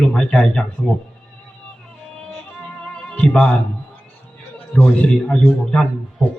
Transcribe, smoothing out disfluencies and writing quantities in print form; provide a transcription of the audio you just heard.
ลมหายใจอย่างสงบ ที่บ้าน โดยสิริอายุของท่าน